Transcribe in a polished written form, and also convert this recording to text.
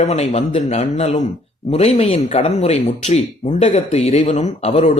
கிழவனை வந்து நண்ணலும் முறைமையின் கடன்முறை முற்றி முண்டகத்து இறைவனும் அவரொடு.